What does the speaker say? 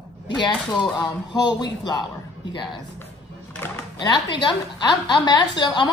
The actual whole wheat flour, you guys. And I think I'm